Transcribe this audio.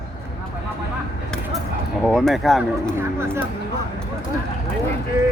โอ้โหไม่ข้ามนี่อื้อหือ